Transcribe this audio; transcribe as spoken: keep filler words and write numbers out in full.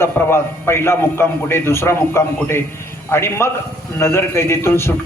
प्रवास, पहिला मुक्काम कुठे, दुसरा मुक्काम कुठे आणि मग नजरकैदेतून सुट.